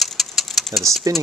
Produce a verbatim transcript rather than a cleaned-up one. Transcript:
Now the spinning